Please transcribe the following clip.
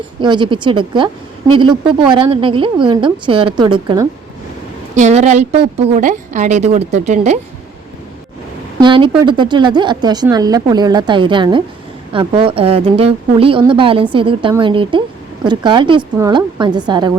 യോജിപ്പിച്ചെടുക്കുക. ഇനി ഇതിൽ ഉപ്പ് പോരാന്നുണ്ടെങ്കിൽ വീണ്ടും ചേർത്ത് കൊടുക്കണം. ഞാനൊരല്പം ഉപ്പ് കൂടെ ആഡ് ചെയ്ത് കൊടുത്തിട്ടുണ്ട്. ഞാനിപ്പോൾ എടുത്തിട്ടുള്ളത് അത്യാവശ്യം നല്ല പുളിയുള്ള തൈരാണ്. അപ്പോൾ ഇതിന്റെ പുളി ഒന്ന് ബാലൻസ് ചെയ്ത് കിട്ടാൻ വേണ്ടിയിട്ട് ഒരു 1/4 ടീസ്പൂണോളം പഞ്ചസാര കൂടി.